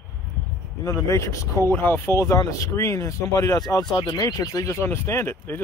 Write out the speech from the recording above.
You know, the Matrix code, how it falls down the screen, and somebody that's outside the Matrix, they just understand it. They